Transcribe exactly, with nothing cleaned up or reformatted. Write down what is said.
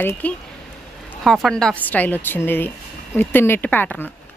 శారీకి half and half style వచ్చింది ఇది, with net pattern.